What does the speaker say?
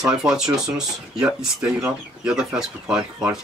Sayfa açıyorsunuz, ya Instagram ya da Facebook fark